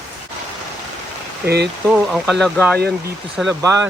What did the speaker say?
Ito ang kalagayan dito sa labas.